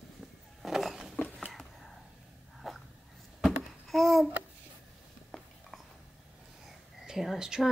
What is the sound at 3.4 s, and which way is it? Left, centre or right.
Babbling, centre.